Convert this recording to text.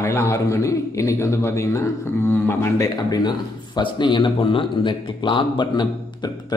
காலையில் 6 மணி. இன்றைக்கி வந்து பார்த்தீங்கன்னா மண்டே அப்படின்னா ஃபஸ்ட் நீங்கள் என்ன பண்ணணும், இந்த கிளாக் பட்டனை.